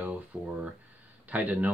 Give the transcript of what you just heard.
For Taida no.